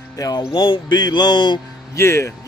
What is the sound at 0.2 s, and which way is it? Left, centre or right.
Speech, left.